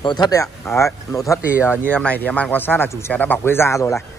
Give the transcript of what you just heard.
Nội thất đấy ạ. Đấy, nội thất thì như em này thì em đang quan sát là chủ xe đã bọc ghế da rồi này.